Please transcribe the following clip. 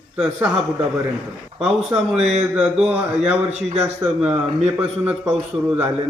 तर 6 फुटापर्यंत. पावसामुळे यावर्षी जास्त मेपासूनच पाऊस सुरू झाले.